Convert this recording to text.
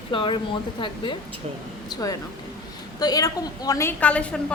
ফ্লাওয়ারের মধ্যে থাকবে 6 আনা। তো এরকম অনেক কালেকশন।